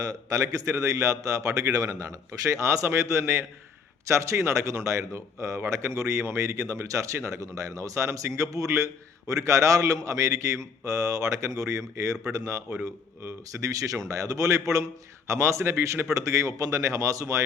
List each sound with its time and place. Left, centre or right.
0.0 s a man's voice: right
13.7 s a man's voice: right